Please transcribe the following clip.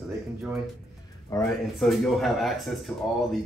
So they can join. All right, and so you'll have access to all the